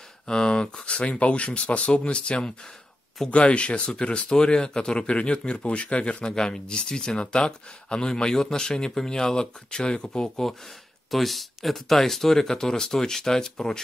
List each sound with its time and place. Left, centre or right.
0.3 s speech: left
6.2 s speech: centre
11.1 s speech: centre